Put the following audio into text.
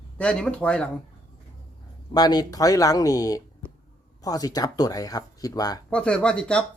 แต่อันนี้มันถอยหลัง บานี้ถอยหลังนี่พ่อสิจับตัวไหนครับ คิดว่า พอเสร็จว่าสิจับ